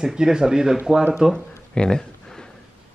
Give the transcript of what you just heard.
Se quiere salir del cuarto. Viene.